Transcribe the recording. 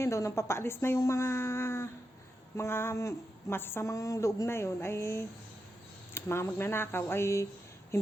Daw nang papaalis na yung mga masasamang loob na yon ay mga magnanakaw ay.